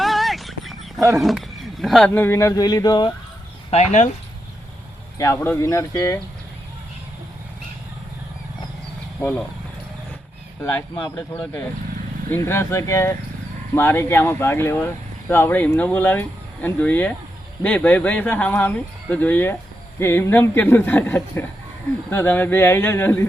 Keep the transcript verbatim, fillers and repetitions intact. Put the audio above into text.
ખરું, તો આજનો વિનર જોઈ લીધો હવે ફાઇનલ કે આપણો વિનર છે. બોલો, લાસ્ટમાં આપણે થોડોક ઇન્ટરેસ્ટ છે કે મારે કે આમાં ભાગ લેવો, તો આપણે એમને બોલાવી અને જોઈએ. બે ભાઈ ભાઈ છે હામ હામી, તો જોઈએ કે એમને કેટલું તાકાત છે. તો તમે બે આવી જાઓ જલ્દી.